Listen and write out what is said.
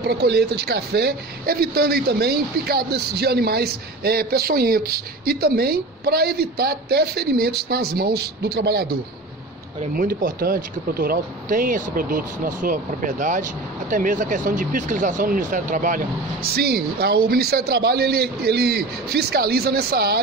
Para a colheita de café, evitando aí também picadas de animais peçonhentos e também para evitar até ferimentos nas mãos do trabalhador. É muito importante que o produtor rural tenha esses produtos na sua propriedade, até mesmo a questão de fiscalização do Ministério do Trabalho. Sim, o Ministério do Trabalho ele fiscaliza nessa área.